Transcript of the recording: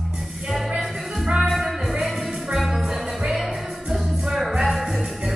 Yeah, they ran through the briars and they ran through the brambles and they ran through the bushes where a rabbit couldn't go.